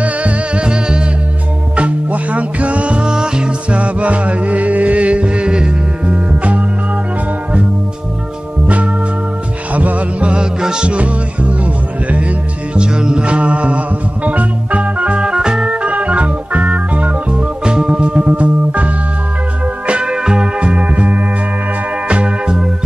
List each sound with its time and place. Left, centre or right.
0.0 s music: right
0.7 s music: right
1.8 s music: right
9.8 s music: right
10.2 s music: right
12.7 s music: right
15.2 s organ: centre; by 17.4 s right
17.6 s music: right
19.9 s music: right
20.7 s music: right